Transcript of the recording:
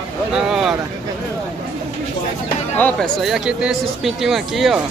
Na hora. Ó, pessoal, e aqui tem esses pintinhos aqui, ó.